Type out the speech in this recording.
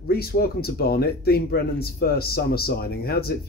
Rhys, welcome to Barnet, Dean Brennan's first summer signing. How does it